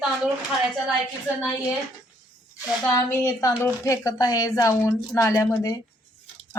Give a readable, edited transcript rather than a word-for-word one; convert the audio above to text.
तांदूळ खाण्याच्या लायकीचं नाहीये. तर आता आम्ही हे तांदूळ फेकत आहे जाऊन नाल्यामध्ये.